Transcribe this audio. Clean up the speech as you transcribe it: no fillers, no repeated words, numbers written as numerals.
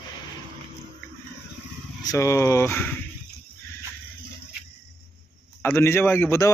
So ಅದು ನಿಜವಾಗಿ ಬುಧವಾರ.